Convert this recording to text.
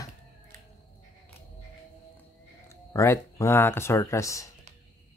Alright, mga kaswertres.